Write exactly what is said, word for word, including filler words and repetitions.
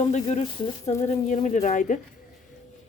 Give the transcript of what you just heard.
Görürsünüz. Sanırım yirmi liraydı.